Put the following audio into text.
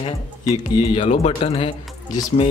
है, एक ये येलो बटन है जिसमें।